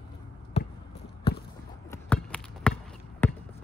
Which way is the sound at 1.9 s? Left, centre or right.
Centre.